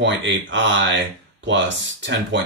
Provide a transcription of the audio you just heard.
0.8i plus 10.